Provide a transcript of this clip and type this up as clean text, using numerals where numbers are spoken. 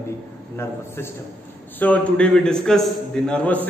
The nervous system. So today we discuss the nervous